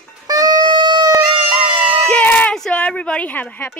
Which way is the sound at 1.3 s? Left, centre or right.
Right.